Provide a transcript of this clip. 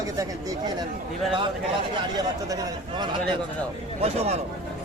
দেখেন, দেখিয়ে নেন। আড়িয়া বাচ্চা দেখেন, বয়সও ভালো।